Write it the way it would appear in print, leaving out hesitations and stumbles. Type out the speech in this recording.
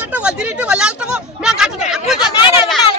వాళ్ళు తిరిగి వాళ్ళు వెళ్ళటము, మేము కట్టడం.